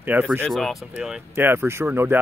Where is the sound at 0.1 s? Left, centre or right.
Right.